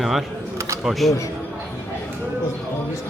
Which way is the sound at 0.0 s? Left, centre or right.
Centre.